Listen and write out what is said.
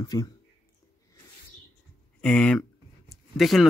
En fin. Déjenlo.